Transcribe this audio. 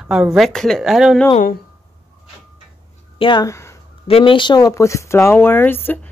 Or reckless. I don't know. Yeah. They may show up with flowers.